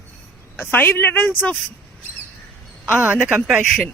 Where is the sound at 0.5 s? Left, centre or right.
Left.